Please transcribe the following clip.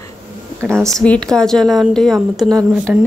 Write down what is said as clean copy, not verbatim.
ఇక్కడ స్వీట్ కాజా లాంటివి అమ్ముతున్నారు అనమాట అండి.